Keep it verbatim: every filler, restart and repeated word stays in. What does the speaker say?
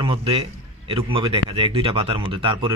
মধ্যে এরকমভাবে দেখা যায়, এক দুইটা পাতার মধ্যে। তারপরে।